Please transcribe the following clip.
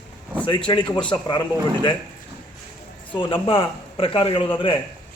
ಶೈಕ್ಷಣಿಕ ವರ್ಷ ಪ್ರಾರಂಭಗೊಂಡಿದೆ. ಸೊ ನಮ್ಮ ಪ್ರಕಾರ ಹೇಳೋದಾದರೆ,